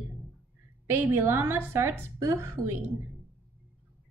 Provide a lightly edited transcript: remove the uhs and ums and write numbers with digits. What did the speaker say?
Baby llama starts boo-hooing.